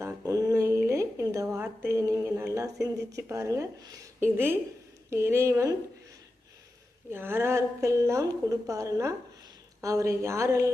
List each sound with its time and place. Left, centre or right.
0.0 s a sound: right
1.5 s a sound: right
3.2 s a woman's voice: right
3.8 s a woman's voice: right
5.1 s a woman's voice: right
7.1 s a woman's voice: right